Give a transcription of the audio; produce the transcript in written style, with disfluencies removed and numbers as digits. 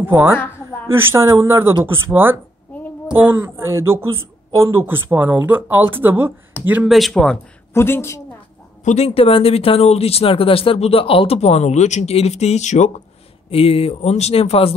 Puan. 3 tane bunlar da 9 puan. 10, 9, 19 puan oldu. 6 da bu 25 puan. Puding de bende bir tane olduğu için arkadaşlar bu da 6 puan oluyor. Çünkü Elif'te hiç yok. Onun için en fazla.